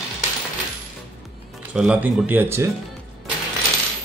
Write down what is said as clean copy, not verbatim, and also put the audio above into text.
So எல்லாத்தையும் கொட்டியாச்சு.